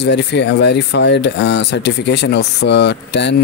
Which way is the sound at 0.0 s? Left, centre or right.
Left.